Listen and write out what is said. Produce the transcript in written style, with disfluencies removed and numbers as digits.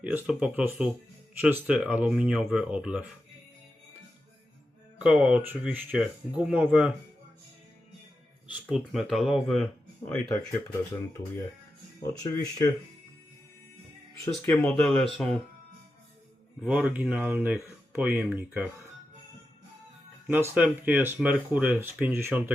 Jest to po prostu czysty aluminiowy odlew. Koła oczywiście gumowe, spód metalowy, no i tak się prezentuje. Oczywiście wszystkie modele są w oryginalnych pojemnikach. Następnie jest Mercury z 50.